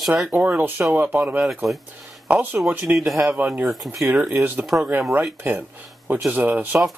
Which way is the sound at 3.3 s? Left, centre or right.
Right.